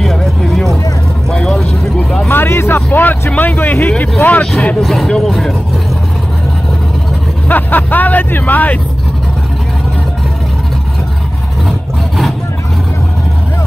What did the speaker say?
Né, teriam maiores dificuldades. Marisa Porte, mãe do Henrique Porte. Até o momento. Ela é demais.